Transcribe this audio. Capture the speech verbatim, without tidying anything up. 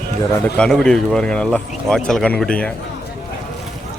இங்கே ரெண்டு கண்ணுக்குட்டி இருக்குது பாருங்க, நல்லா வாய்ச்சல் கண்ணுக்குட்டிங்க.